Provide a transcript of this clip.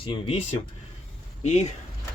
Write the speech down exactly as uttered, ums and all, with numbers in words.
сім, вісім. І.